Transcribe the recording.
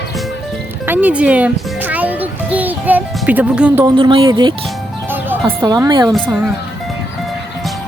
Anneciğim. Terlik giydim. Bir de bugün dondurma yedik. Evet. Hastalanmayalım sonra.